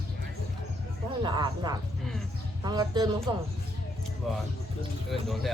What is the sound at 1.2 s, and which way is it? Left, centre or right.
A woman's voice, centre.